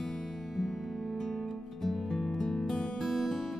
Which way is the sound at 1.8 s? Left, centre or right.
Centre.